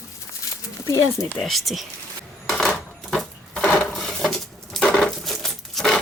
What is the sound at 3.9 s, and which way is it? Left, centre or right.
Dishes, centre.